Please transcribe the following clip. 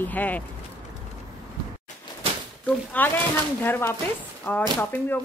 है। तो आ गए हम घर वापस और शॉपिंग भी हो।